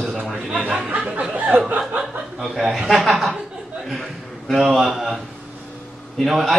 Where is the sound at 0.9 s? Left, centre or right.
Right.